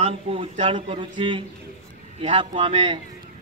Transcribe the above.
ଉଚ୍ଚାରଣ କରୁଛି, ଏହାକୁ ଆମେ।